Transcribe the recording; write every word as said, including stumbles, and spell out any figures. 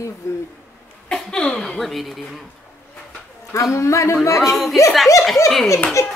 Webereremu. Amumane mali. Omukisa.